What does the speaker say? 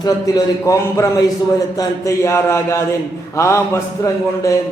വസ്ത്രത്തിലൊരു compromise വരുത്താൻ തയ്യാറാകാതെ ആ വസ്ത്രം കൊണ്ട്